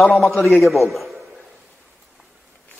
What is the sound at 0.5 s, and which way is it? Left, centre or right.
Speech, centre.